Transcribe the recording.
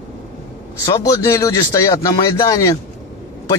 Свободные люди стоят на Майдане.